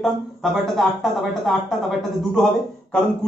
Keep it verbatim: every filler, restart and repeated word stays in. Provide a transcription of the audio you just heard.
তারপরটাতে আটটা, তারপরটাতে আটটা, তারপরটাতে দুটো হবে, কারণ।